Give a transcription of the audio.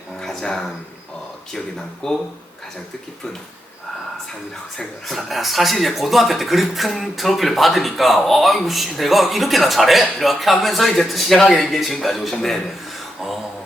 가장 기억에 남고 가장 뜻깊은 상이라고 생각합니다. 사실 이제 고등학교 때 그렇게 큰 트로피를 받으니까 아이고 씨, 내가 이렇게나 잘해? 이렇게 하면서 이제 시작하게 된 게 지금까지 오신 거예요. 네네.